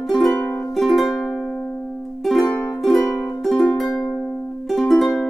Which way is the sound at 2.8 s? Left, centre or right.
Centre.